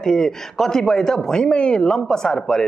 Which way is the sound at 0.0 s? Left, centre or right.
Centre.